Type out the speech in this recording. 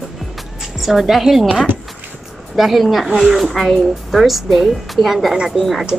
So, dahil nga ngayon ay Thursday, ihanda natin yung ating